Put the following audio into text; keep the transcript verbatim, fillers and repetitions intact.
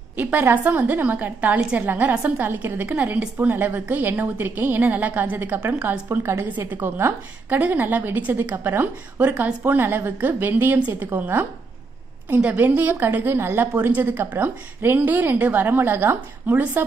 இப்போ ரசம் வந்து நம்ம தாளிச்சிடலாங்க. ரசம் தாளிக்கிறதுக்கு நான் ரெண்டு ஸ்பூன் அளவுக்கு எண்ணெய் ஊற்றிருக்கேன். எண்ணெய் நல்லா காஞ்சதுக்கு அப்புறம் கால் ஸ்பூன் கடுகு சேர்த்துக்கோங்க. கடுகு நல்லா வெடிச்சதுக்கு அப்புறம் ஒரு கால் ஸ்பூன் அளவுக்கு வெந்தயம் சேர்த்துக்கோங்க. இந்த வெந்தயம் கடுகு நல்லா பொரிஞ்சதுக்கு அப்புறம் ரெண்டே ரெண்டு வரமிளகா முழுசா